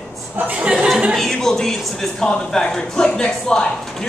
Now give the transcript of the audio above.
Do evil deeds to this condom factory. Click next slide. And